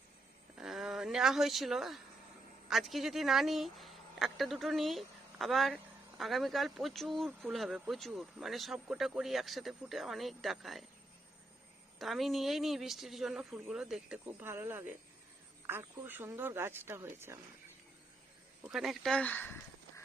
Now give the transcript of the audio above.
নেওয়া হয়েছিল। আজকে যদি না নিই, একটা দুটো নিই, আবার আগামীকাল প্রচুর ফুল হবে, প্রচুর, মানে সবকটা করি একসাথে ফুটে অনেক দেখায়। তো আমি নিয়েই নিই বৃষ্টির জন্য, ফুলগুলো দেখতে খুব ভালো লাগে। আর খুব সুন্দর গাছটা হয়েছে আমার। ওখানে একটা।